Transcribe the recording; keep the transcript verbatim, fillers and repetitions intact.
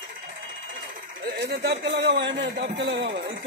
एने दाब के लगा हुआ है, एने दाब के लगा हुआ है।